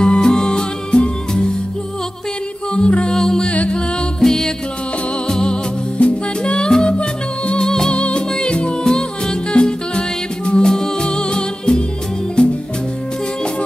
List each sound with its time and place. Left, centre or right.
0.0 s music: left
2.7 s music: left
3.4 s music: left
4.2 s music: centre; by 7.6 s left
7.6 s music: centre
7.9 s music: left